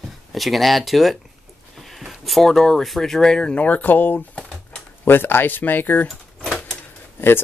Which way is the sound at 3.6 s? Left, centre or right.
Left.